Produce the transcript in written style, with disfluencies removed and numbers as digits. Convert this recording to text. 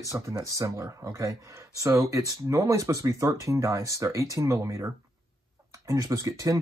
Something that's similar, okay? So it's normally supposed to be 13 dice. They're 18 millimeter, and you're supposed to get 10